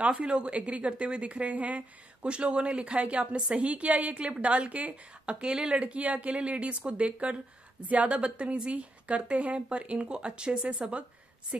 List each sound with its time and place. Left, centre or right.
0.1 s a woman's voice: right
5.3 s a woman's voice: right